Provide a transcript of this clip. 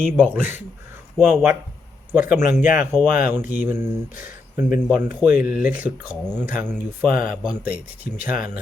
บอกเลย ว่าวัดกำลังยากเพราะว่าบางทีมันเป็นบอลถ้วยเล็กสุดของทางยูฟ่าบอลเตะทีมชาตินะ